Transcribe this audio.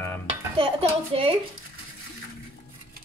They'll do.